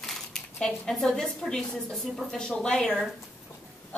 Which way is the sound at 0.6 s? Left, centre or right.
Centre.